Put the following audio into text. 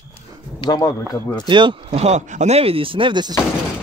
Zamagli kad budeš. Jel? Aha, a ne vidi se, ne vidi se.